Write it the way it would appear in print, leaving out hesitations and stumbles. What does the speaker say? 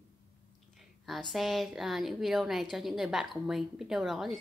Share những video này cho những người bạn của mình, biết đâu đó thì.